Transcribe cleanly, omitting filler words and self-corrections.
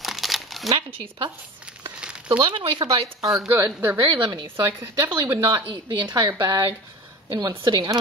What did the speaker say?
Mac and cheese puffs. The lemon wafer bites are good. They're very lemony, so I definitely would not eat the entire bag in one sitting. I don't